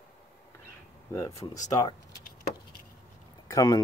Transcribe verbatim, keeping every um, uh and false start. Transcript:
The, from the stock Cummins.